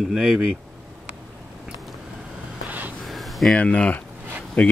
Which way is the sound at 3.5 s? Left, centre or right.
Left.